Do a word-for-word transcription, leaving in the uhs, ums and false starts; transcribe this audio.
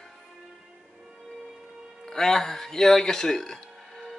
Uh, yeah, I guess it.